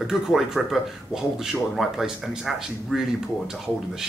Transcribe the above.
A good quality crimper will hold the short in the right place, and it's actually really important to hold in the